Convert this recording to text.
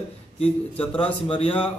कि चतरा, सिमरिया।